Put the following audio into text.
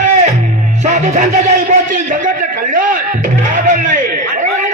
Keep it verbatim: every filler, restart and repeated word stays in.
साधू संतांच्या विभूती जगत कल्याण. बरोबर नाही. बरोबर आहे.